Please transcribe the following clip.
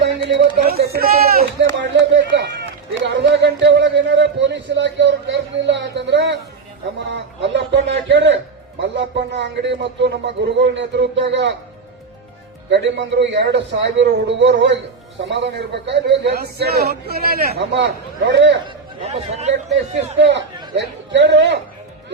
ಇವತ್ತು ನಾವು ಕಬ್ಬಿನ ಘೋಷಣೆ ಮಾಡ್ಲೇಬೇಕ. ಈಗ ಅರ್ಧ ಗಂಟೆ ಒಳಗೆ ಏನಾರ ಪೊಲೀಸ್ ಇಲಾಖೆ ಅವ್ರು ಕರ್ಸ್ಲಿಲ್ಲ ಅಂತಂದ್ರ ನಮ್ಮ ಮಲ್ಲಪ್ಪಣ್ಣ ಕೇಳ್ರಿ, ಮಲ್ಲಪ್ಪಣ್ಣ ಅಂಗಡಿ ಮತ್ತು ನಮ್ಮ ಗುರುಗಳ ನೇತೃತ್ವದಾಗ ಕಡಿಮೆ ಅಂದ್ರು 2000 ಹುಡುಗರು ಹೋಗಿ ಸಮಾಧಾನ ಇರ್ಬೇಕಾ? ಇಲ್ಲಿ ಹೋಗಿ ಹೇಳ್ತೀನಿ ಕೇಳ್ರಿ. ನಮ್ಮ ನೋಡ್ರಿ, ನಮ್ಮ ಸಂಘಟನೆ ಶಿಸ್ತ ಕೇಳ್ರು.